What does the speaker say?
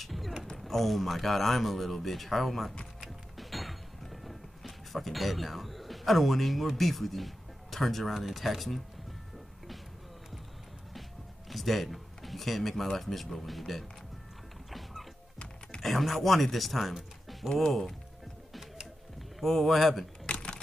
Oh my god, I'm a little bitch. How am I? You're fucking dead now. I don't want any more beef with you. Turns around and attacks me. He's dead. You can't make my life miserable when you're dead. Hey, I'm not wanted this time. Whoa, whoa. Whoa, what happened?